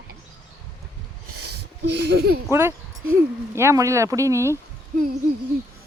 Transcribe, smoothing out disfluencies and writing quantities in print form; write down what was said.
குடு. ஏன் மொழியில புடி நீ.